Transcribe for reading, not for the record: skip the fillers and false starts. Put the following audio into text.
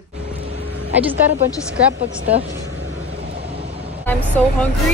I just got a bunch of scrapbook stuff. I'm so hungry.